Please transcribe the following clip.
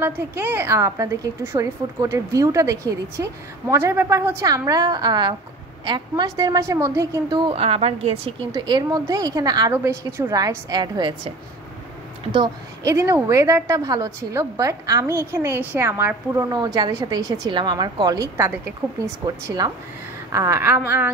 থেকে আপনাদেরকে একটু শরীফ ফুড কোর্টের ভিউটা দেখিয়ে দিচ্ছি। মজার ব্যাপার হচ্ছে আমরা 1 মাস 1.5 মাসের মধ্যে কিন্তু আবার গিয়েছি, কিন্তু এর মধ্যে এখানে আরও বেশ কিছু রাইডস অ্যাড হয়েছে। তো এদিনে ওয়েদারটা ভালো ছিল, বাট আমি এখানে এসে আমার পুরনো যাদের সাথে এসেছিলাম, আমার কলিগ, তাদেরকে খুব মিস করছিলাম।